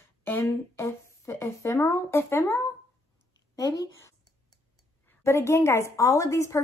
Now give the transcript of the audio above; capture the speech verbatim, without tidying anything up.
M F ephemeral, ephemeral, maybe? But again, guys, all of these perfumes